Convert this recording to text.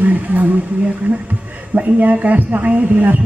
Maliki yaumiddin, iyyaka na'budu wa iyyaka nasta'in.